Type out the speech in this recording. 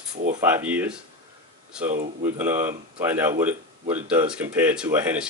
4 or 5 years. So we're gonna find out what it does compared to a Hennessy.